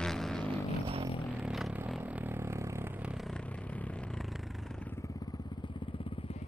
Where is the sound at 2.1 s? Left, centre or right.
Right.